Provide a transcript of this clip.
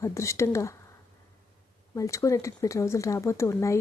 అదృష్టంగా మలుచుకునేటటువంటి రోజులు రాబోతూ ఉన్నాయి.